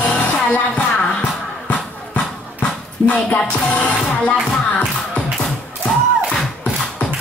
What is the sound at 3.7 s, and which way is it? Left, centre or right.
Music, left.